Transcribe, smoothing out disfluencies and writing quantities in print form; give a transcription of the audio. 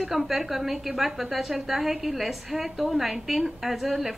Compare करने के बाद पता चलता है कि लेस है, तो 19 as a left.